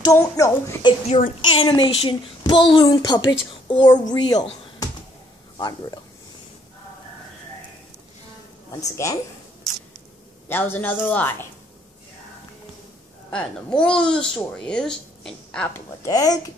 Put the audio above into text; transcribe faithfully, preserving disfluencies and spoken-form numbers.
Don't know if you're an animation, balloon puppet, or real. I'm real. Once again, that was another lie. And the moral of the story is, an apple a day.